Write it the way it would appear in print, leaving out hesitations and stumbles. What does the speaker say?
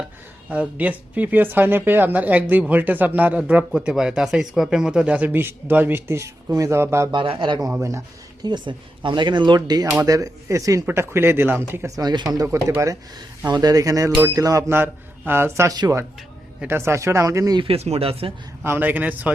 DSP PS 6 নেপে আপনার 1-2 voltage আপনার drop করতে পারে। তাছাড়া স্কোয়াপের মতো দেখা যাচ্ছে 20, 10, 20, 30 কমে যাওয়া বা বাড়া এরকম হবে না, ঠিক আছে। আমরা এখানে লোড দিই, আমাদের এসি ইনপুটটা খুলে দিলাম, ঠিক আছে, অনেকে সন্দেহ করতে পারে। আমাদের এখানে লোড দিলাম আপনার 400 ওয়াট, এটা 400 ওয়াট। আমাকে নিয়ে ইউপিএস মোড আছে, আমরা এখানে 6।